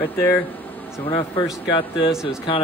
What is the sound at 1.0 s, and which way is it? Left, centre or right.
Speech, left.